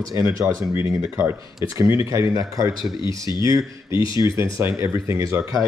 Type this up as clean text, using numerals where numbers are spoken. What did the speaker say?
It's energizing, reading in the code. It's communicating that code to the ECU. The ECU is then saying everything is okay.